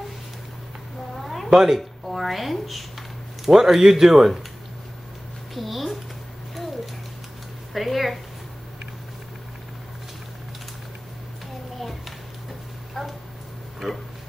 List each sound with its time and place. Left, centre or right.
1.1 s cat: centre
1.8 s a woman's voice: centre
5.5 s speech: centre
7.7 s a woman's voice: centre
13.8 s speech: centre